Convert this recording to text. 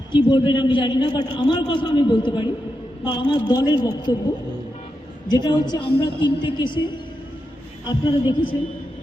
কি বলবেন আমি জানি না, বাট আমার কথা আমি বলতে পারি বা আমার দলের বক্তব্য যেটা হচ্ছে, আমরা তিনটে কেসে আপনারা দেখেছেন।